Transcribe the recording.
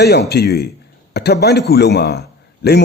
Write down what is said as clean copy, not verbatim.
ရောင်ဖြစ်၍အထက်ပိုင်းတစ်ခုလုံးမှာလိမ္မော်။